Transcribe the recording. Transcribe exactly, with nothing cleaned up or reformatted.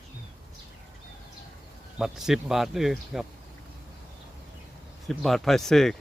มัดสิบบาทเออครับ สิบบาทไพเซ่.